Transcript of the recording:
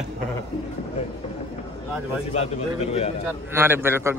राज भाई बात मत करो यार। अरे बिल्कुल।